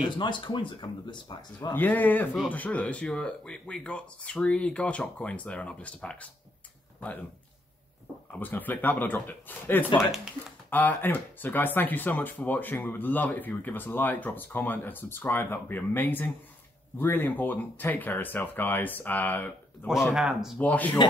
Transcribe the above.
There's nice coins that come in the blister packs as well. Yeah, I forgot to show those. We got 3 Garchomp coins there in our blister packs. Like them. I was going to flick that, but I dropped it. It's fine. Anyway, so guys, thank you so much for watching. We would love it if you would give us a like, drop us a comment, and subscribe. That would be amazing. Really important. Take care of yourself, guys. Wash your hands. Wash your